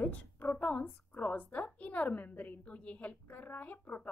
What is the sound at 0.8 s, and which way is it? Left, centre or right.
A woman's voice, left.